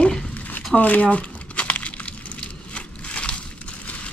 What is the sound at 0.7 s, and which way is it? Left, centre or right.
Crumpling, left.